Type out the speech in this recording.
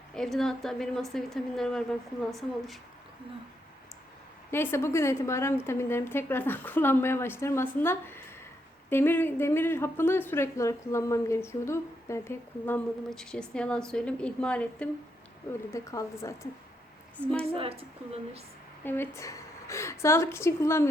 Evde de hatta benim aslında vitaminler var. Ben kullansam olur. Kullan. Neyse, bugün itibaren vitaminlerimi tekrardan kullanmaya başlıyorum. Aslında demir hapını sürekli olarak kullanmam gerekiyordu. Ben pek kullanmadım açıkçası. Ne yalan söyleyeyim. İhmal ettim. Öyle de kaldı zaten. İsmail Neyse, artık kullanırız. Evet. Sağlık için kullanmıyorum.